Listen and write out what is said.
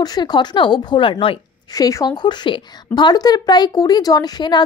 সংঘর্ষের ঘটনাও ভোলার নয়। সেই সংঘর্ষে ভারতের প্রায় 20 জন সেনা।